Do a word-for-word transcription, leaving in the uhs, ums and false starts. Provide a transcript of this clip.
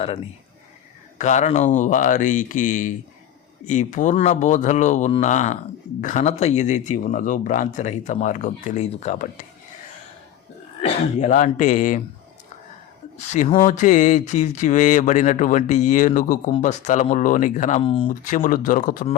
కారణం వారికి ఈ పూర్ణ బోధలో ఉన్న ఘనత ఏదైతే ఉన్నదో భ్రాంతిరహిత మార్గం తెలియదు కాబట్టి. ఎలా అంటే సింహంచే చీల్చివేయబడినటువంటి ఏనుగు కుంభస్థలములోని ఘన ముత్యములు దొరుకుతున్న.